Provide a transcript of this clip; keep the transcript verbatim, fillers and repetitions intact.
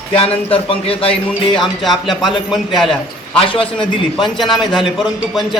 त्यानंतर पंकजाताई मुंडे आमच्या आपल्या पालकमंत्री आल्या, आश्वासनं दिली, पंचनामे झाले, परंतु पंच.